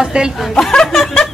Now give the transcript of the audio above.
Pastel.